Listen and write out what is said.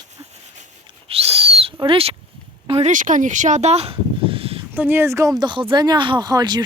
Ryśka niech siada. To nie jest gołąb do chodzenia. O, chodzi.